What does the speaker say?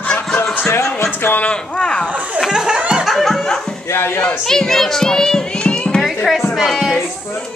Hot sale? What's going on? Wow. Yeah. Hey, Richie. Merry Christmas.